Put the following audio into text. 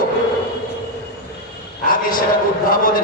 আগে সেটা উদ্ভাবনের।